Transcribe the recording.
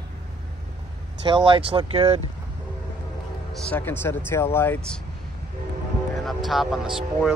Tail lights look good. Second set of tail lights. And up top on the spoiler.